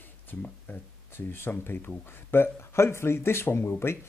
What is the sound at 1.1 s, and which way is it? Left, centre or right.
Speech, left.